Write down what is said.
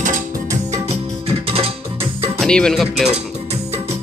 అన్ఈవెన్గా play అవుతుంది.